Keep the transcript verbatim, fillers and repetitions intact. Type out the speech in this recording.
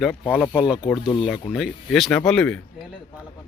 పాలపల్ల కోడిదూడలు లాకున్నాయి. వేసిన పళ్ళు ఇవి?